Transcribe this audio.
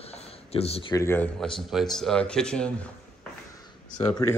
Give the security guy license plates. Kitchen. So pretty